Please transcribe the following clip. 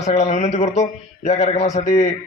सगळ्यांना विनंती करतो. या कार्यक्रमासाठी.